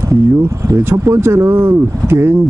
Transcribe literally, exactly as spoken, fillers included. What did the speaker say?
이유. 첫 번째는 개인.